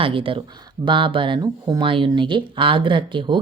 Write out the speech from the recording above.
ಆಗಿದ್ದರು. ಬಾಬರನು ಹುಮಾಯೂನ್ನಿಗೆ ಆಗ್ರಾಕ್ಕೆ ಹೋಗಿ.